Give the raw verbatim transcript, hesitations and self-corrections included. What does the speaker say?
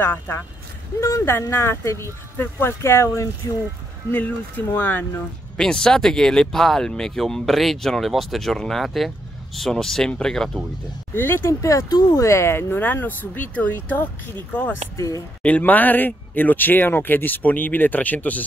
Non dannatevi per qualche euro in più nell'ultimo anno. Pensate che le palme che ombreggiano le vostre giornate sono sempre gratuite. Le temperature non hanno subito ritocchi di costi. Il mare e l'oceano che è disponibile trecentosessanta.